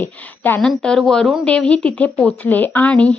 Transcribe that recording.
त्यानंतर वरुण देवही तिथे पोचले आणि.